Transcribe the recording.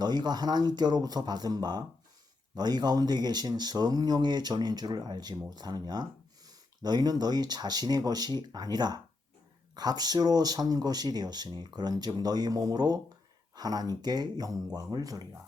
너희가 하나님께로부터 받은 바 너희 가운데 계신 성령의 전인 줄을 알지 못하느냐? 너희는 너희 자신의 것이 아니라 값으로 산 것이 되었으니 그런즉 너희 몸으로 하나님께 영광을 돌리라.